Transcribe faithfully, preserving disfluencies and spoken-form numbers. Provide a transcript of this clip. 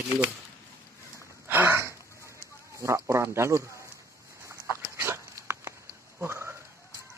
Ini lur. Porak-poranda lur. Uh.